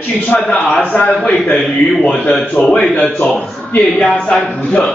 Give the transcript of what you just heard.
去串到 R3 会等于我的所谓的总电压3伏特。